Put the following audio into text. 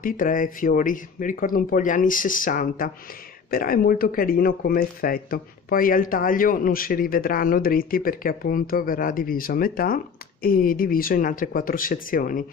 Tre fiori, mi ricordo un po' gli anni 60, però è molto carino come effetto. Poi al taglio non si rivedranno dritti perché appunto verrà diviso a metà e diviso in altre quattro sezioni.